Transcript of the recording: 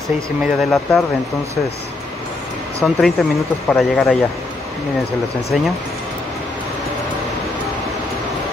6:30 de la tarde, entonces son 30 minutos para llegar allá. Miren, se los enseño.